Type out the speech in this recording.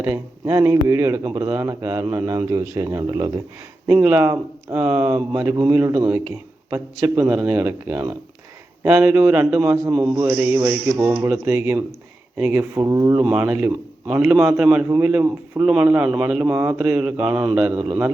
ഞാൻ ഈ വീഡിയോ എടുക്കാൻ പ്രധാന കാരണം എന്നാന്ന് ചോദിച്ചു കഴിഞ്ഞാൽ ഉണ്ടല്ലോ, അത് നിങ്ങൾ ആ മരുഭൂമിയിലോട്ട് നോക്കി, പച്ചപ്പ് നിറഞ്ഞു കിടക്കുകയാണ്. ഞാനൊരു 2 മാസം മുമ്പ് വരെ ഈ വഴിക്ക് പോകുമ്പോഴത്തേക്കും എനിക്ക് ഫുള്ള് മണൽ മാത്രമേ, മരുഭൂമിയിൽ ഫുള്ള് മണലാണല്ലോ, മണൽ മാത്രമേ ഇവിടെ കാണാനുണ്ടായിരുന്നുള്ളൂ.